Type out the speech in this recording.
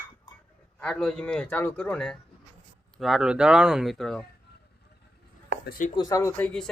આટલો જ મેં ચાલુ કર્યું ને, તો આટલું દળાણું ને મિત્રો, તો શીકું ચાલુ થઈ ગઈ છે.